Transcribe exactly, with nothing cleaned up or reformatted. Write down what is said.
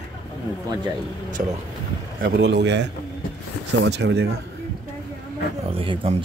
पहुंच जाएगी। चलो अप्रूवल हो गया है, सवा छः बजे का। और देखिए एकदम।